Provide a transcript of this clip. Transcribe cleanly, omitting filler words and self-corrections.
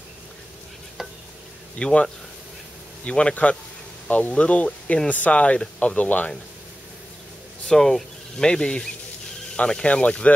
You want to cut a little inside of the line. So maybe on a can like this,